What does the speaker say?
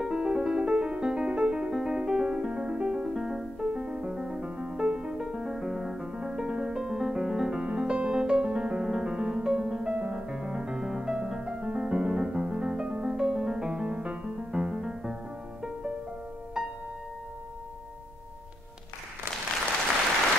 (no speech)